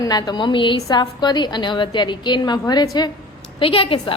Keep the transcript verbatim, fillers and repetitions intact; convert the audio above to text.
ના, તો મમ્મી એ સાફ કરી અને હવે અત્યારે કેનમાં ભરે છે. થઈ ગયા કે સાફ?